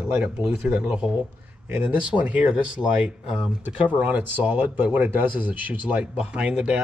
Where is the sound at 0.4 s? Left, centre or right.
Centre.